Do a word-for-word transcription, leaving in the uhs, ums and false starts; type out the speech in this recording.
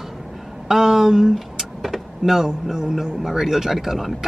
Um, no, no, no. My radio tried to cut on.